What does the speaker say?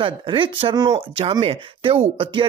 રીતસરનો જામે તેવું અત્યારે.